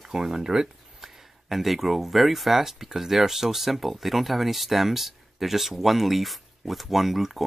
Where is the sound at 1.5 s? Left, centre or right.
Centre.